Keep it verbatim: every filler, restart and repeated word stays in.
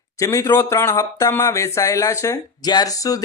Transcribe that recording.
જે મિત્રો ત્રણ હપ્તામાં વેચાયેલા છે. જ્યાર સુધી.